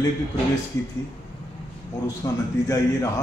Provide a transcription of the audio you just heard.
भी प्रवेश की थी और उसका नतीजा ये रहा।